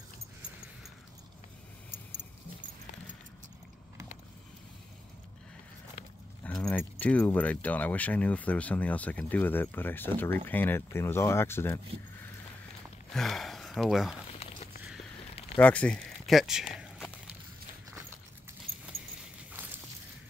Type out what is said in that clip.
I mean, I do, but I don't. I wish I knew if there was something else I can do with it, but I still have to repaint it. It was all accident. Oh well. Roxy, catch.